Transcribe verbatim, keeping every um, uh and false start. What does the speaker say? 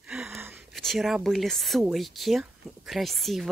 Вчера были сойки красивые.